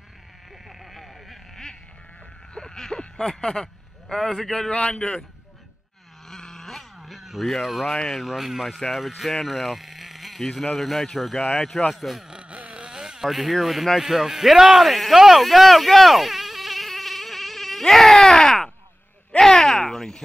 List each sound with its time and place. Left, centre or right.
0.7 s a sound: centre
4.1 s a man's voice: centre
6.2 s a sound: centre
7.6 s speech: centre
7.9 s a man's voice: centre
8.2 s speech: centre
12.3 s vehicle: right
13.3 s speech: centre
19.3 s a sound: centre